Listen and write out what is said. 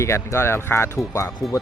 กันก็ราคาถูกกว่าคูโบ